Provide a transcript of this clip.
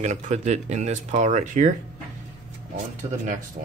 I'm going to put it in this pile right here. On to the next one.